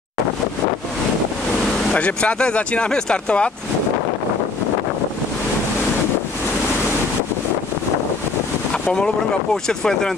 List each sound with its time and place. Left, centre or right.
1.9 s speech: centre
8.9 s speech: centre